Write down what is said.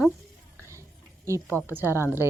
ఈ పప్పుచారు అందులో.